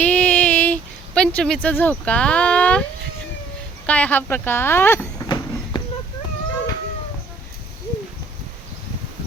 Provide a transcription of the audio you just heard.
पंचमीचा झोका, काय हा प्रकार?